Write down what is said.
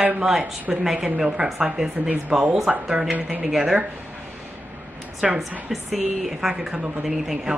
So much with making meal preps like this in these bowls, like throwing everything together. So I'm excited to see if I could come up with anything else.